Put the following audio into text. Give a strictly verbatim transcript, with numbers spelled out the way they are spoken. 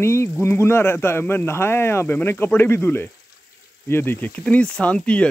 गुनगुना रहता है। मैं नहाया यहाँ पे, मैंने कपड़े भी धुले। ये देखिए कितनी शांति है।